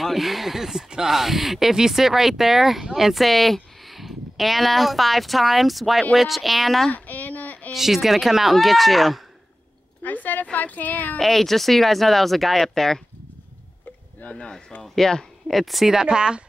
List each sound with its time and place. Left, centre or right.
0.0 s speech: centre
6.9 s a sound: left
7.7 s speech: centre
10.0 s speech: left
11.1 s speech: centre
14.3 s speech: left
14.8 s speech: centre
15.4 s speech: centre; by 16.4 s right